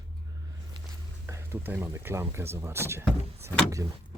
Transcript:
Tutaj mamy klamkę, zobaczcie. Całkiem.